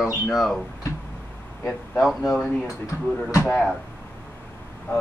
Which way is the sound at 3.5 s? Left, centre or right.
Centre.